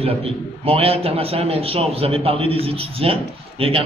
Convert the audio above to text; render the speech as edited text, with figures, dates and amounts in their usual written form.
Montréal International, même chose. Vous avez parlé des étudiants. Il y a également